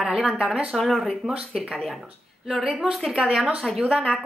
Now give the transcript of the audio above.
Para levantarme son los ritmos circadianos. Los ritmos circadianos ayudan a